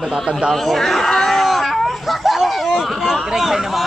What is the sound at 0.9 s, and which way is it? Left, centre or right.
Hubbub, centre.